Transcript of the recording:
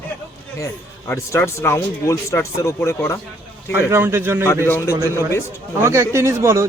হ্যাঁ, আর স্টাডস রাউন্ড গোল স্টাডসের ওপরে করা, ঠিক আছে? হার্ড গ্রাউন্ডের জন্য। হার্ড গ্রাউন্ডের জন্য বেস্ট। আমাকে একটা জিনিস বলো।